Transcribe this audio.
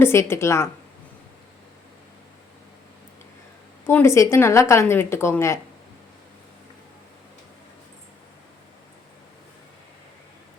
சேர்த்துக்கலாம். பூண்டு சேர்த்து நல்லா கலந்து விட்டுக்கோங்க.